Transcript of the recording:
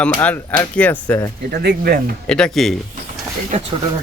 আর আর কি আছে? এটা দেখবেন। এটা কি? এটা ছোট।